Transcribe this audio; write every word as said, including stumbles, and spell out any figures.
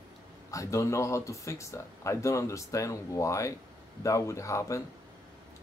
I don't know how to fix that. I don't understand why that would happen.